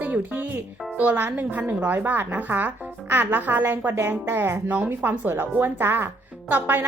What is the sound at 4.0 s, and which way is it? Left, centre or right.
A woman's voice, right.